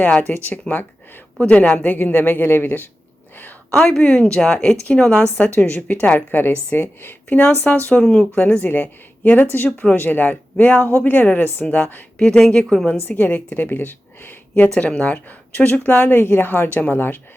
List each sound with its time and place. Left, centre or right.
0.0 s speech: left
0.7 s a woman's voice: centre
2.0 s a woman's voice: left
3.7 s a woman's voice: centre
5.5 s a woman's voice: left
7.3 s a woman's voice: left
8.6 s a woman's voice: left
9.6 s a woman's voice: centre
10.0 s speech: left
12.2 s a woman's voice: centre
13.1 s a woman's voice: left
14.8 s speech: centre
15.9 s a woman's voice: left